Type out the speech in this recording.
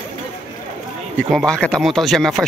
E com a barraca tá montada, já me afastei.